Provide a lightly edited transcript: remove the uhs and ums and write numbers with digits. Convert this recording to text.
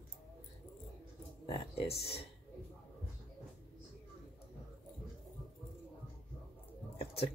That's a